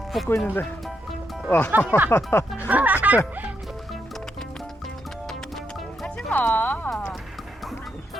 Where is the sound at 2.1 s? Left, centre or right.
Left.